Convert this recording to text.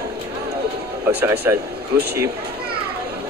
Pagsakay sa cruise ship.